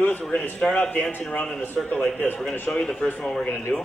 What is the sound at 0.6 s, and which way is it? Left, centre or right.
Speech, centre.